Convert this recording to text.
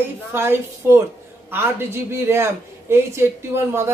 5 4, 8 GB RAM, H81।